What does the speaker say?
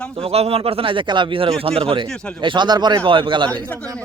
তোমাকে অপমান করছে না, এই যে খেলা বিচার হবে সন্ধ্যার পরে, এই সন্ধ্যার পরে খেলাবে।